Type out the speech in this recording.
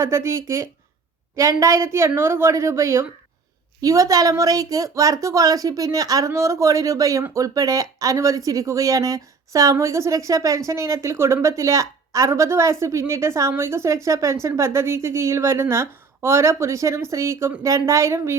പദ്ധതിക്ക് 2800 കോടി രൂപയും യുവതലമുറയ്ക്ക് വർക്ക് സ്കോളർഷിപ്പിന് 600 കോടി രൂപയും ഉൾപ്പെടെ അനുവദിച്ചിരിക്കുകയാണ്. സാമൂഹിക സുരക്ഷാ പെൻഷൻ ഇനത്തിൽ കുടുംബത്തിലെ 60 വയസ്സ് പിന്നിട്ട് സാമൂഹിക സുരക്ഷാ പെൻഷൻ പദ്ധതിക്ക് കീഴിൽ വരുന്ന ഓരോ പുരുഷനും സ്ത്രീക്കും 2000.